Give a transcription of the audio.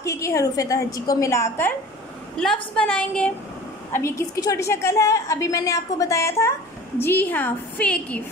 बाकी की हरूफ तहज्जी को मिलाकर लफ्ज़ बनाएंगे। अब ये किसकी छोटी शक्ल है? अभी मैंने आपको बताया था, जी हाँ, फ़े की।